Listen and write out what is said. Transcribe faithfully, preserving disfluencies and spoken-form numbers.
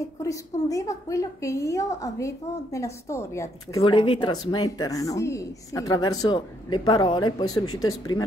Corrispondeva a quello che io avevo nella storia di Che volevi trasmettere, no? Sì, sì. Attraverso le parole poi sei riuscito a esprimere.